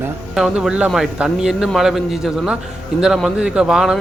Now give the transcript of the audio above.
வந்து வெள்ளம் ஆயிட்டு தண்ணி என்ன மழை பெஞ்சிச்சுன்னு சொன்னால் இந்த இடம் வந்து இதுக்கு வானமே.